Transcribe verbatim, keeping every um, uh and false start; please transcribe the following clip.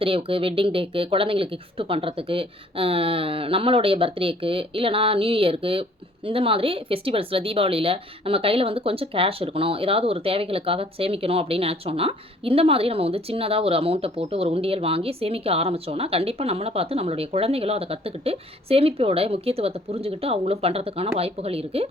பர்த்டேவுக்கு, wedding டேக்கு, குழந்தைங்களுக்கு gift பண்ணுறதுக்கு, நம்மளுடைய பர்த்டேக்கு, இல்லைனா நியூ இயருக்கு, இந்த மாதிரி ஃபெஸ்டிவல்ஸில், தீபாவளியில் நம்ம கையில் வந்து கொஞ்சம் கேஷ் இருக்கணும், ஏதாவது ஒரு தேவைகளுக்காக சேமிக்கணும் அப்படின்னு நினச்சோன்னா, இந்த மாதிரி நம்ம வந்து சின்னதாக ஒரு அமௌண்ட்டை போட்டு ஒரு உண்டியல் வாங்கி சேமிக்க ஆரம்பித்தோன்னா, கண்டிப்பாக நம்மளை பார்த்து நம்மளுடைய குழந்தைகளும் அதை கற்றுக்கிட்டு சேமிப்போட முக்கியத்துவத்தை புரிஞ்சுக்கிட்டு அவங்களும் பண்ணுறதுக்கான வாய்ப்புகள் இருக்குது.